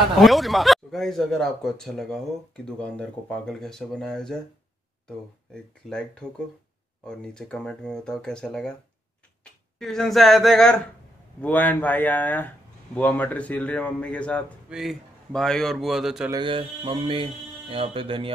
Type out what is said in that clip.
तो गाइस अगर आपको अच्छा लगा हो कि दुकानदार को पागल कैसे बनाया जाए तो एक लाइक ठोको और नीचे कमेंट में बताओ कैसा लगा। ट्यूशन से आए थे घर, बुआ एंड भाई आए हैं। बुआ मटर छील रही है मम्मी के साथ। भी भाई और बुआ तो चले गए, मम्मी यहाँ पे धनिया।